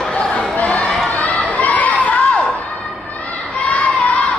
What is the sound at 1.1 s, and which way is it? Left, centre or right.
Crowd, left.